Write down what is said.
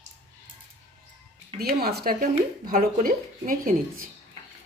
দিয়ে মাছটাকে আমি ভালো করে মেখে নিচ্ছি।